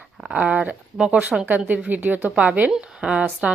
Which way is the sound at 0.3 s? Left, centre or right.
Right.